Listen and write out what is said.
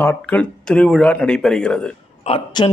நாட்கள் திருவிழா நடைபெறுகிறது. அச்சன்.